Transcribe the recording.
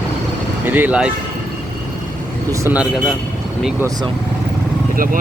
ఇది లైఫ్ చూస్తున్నారు కదా మీకోసం. ఇట్లా.